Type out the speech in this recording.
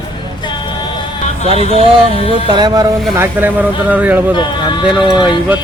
Sir, ಇದು 3 ತಲೆಮಾರು, ಒಂದು 4 ತಲೆಮಾರು ಅಂತ ನಾವು ಹೇಳ್ಬೋದು. ನಮ್ದೇನು ಇವತ್ತು.